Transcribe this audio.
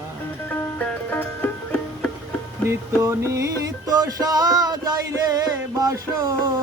নিত্য নিত্য সাজাই রে বাসর।